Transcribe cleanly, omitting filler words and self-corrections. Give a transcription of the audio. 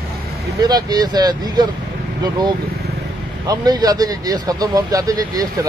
ये मेरा केस है, दीगर जो लोग, हम नहीं चाहते कि केस ख़त्म हो, हम चाहते कि केस चला।